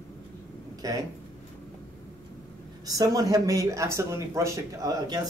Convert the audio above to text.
Okay? Someone may accidentally brush against